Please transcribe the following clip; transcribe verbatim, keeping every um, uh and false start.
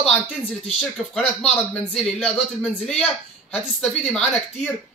طبعا تنزل تشترك في قناة معرض منزلي للادوات المنزلية، هتستفيدي معانا كتير.